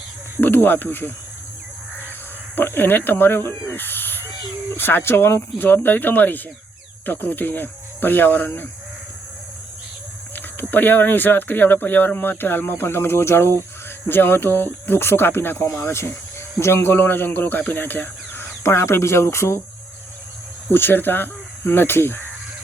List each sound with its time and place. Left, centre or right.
0.4 s speech: left
2.6 s speech: left
10.3 s speech: left
20.7 s speech: left